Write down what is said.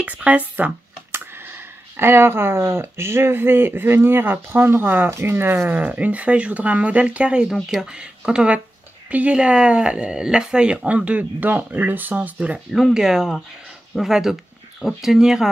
Express. Alors, je vais venir prendre une feuille, je voudrais un modèle carré. Donc, quand on va plier la feuille en deux dans le sens de la longueur, on va obtenir